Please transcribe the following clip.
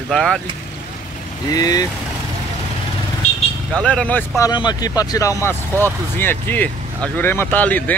Cidade. E galera, nós paramos aqui para tirar umas fotozinhas aqui. A Jurema tá ali dentro.